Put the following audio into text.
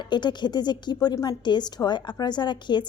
এটা খেতে যে কি পরিমাণ টেস্ট হয়, আপনারা যারা খেয়েছেন।